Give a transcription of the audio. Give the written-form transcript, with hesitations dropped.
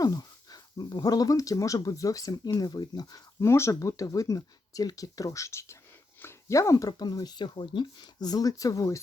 Горловинки може бути зовсім і не видно. Може бути видно тільки трошечки. Я вам пропоную сьогодні з лицьової.